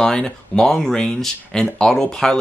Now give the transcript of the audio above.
Long range, and autopilot.